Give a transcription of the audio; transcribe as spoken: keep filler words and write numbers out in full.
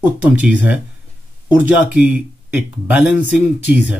उत्तम चीज है, ऊर्जा की एक बैलेंसिंग चीज है।